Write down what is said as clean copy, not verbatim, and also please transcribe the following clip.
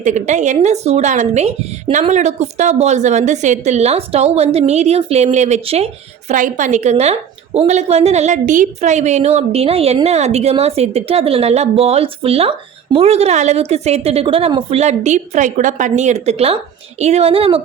சேர்த்துக்கிட்டேன். எண்ணெய் சூடானதுமே நம்மளோட குஃப்தா பால்ஸை வந்து சேர்த்துடலாம். ஸ்டவ் வந்து மீடியம் ஃப்ளேம்லேயே வச்சு ஃப்ரை பண்ணிக்கோங்க. உங்களுக்கு வந்து நல்லா டீப் ஃப்ரை வேணும் அப்படின்னா எண்ணெய் அதிகமாக சேர்த்துட்டு அதில் நல்லா பால்ஸ் ஃபுல்லாக முழுகிற அளவுக்கு சேர்த்துட்டு கூட நம்ம ஃபுல்லாக டீப் ஃப்ரை கூட பண்ணி எடுத்துக்கலாம். இது வந்து நம்ம